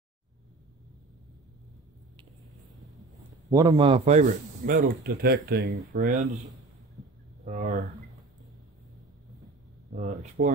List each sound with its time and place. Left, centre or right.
3.5 s a man's voice: centre
7.4 s a man's voice: right
9.9 s a man's voice: right